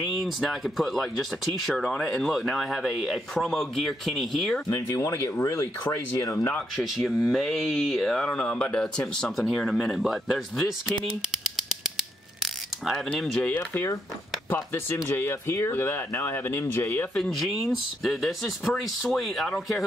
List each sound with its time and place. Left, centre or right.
0.0 s speech: centre
4.6 s speech: left
6.8 s speech: centre
12.4 s mechanisms: centre
13.1 s speech: centre; by 17.1 s left
17.1 s speech: centre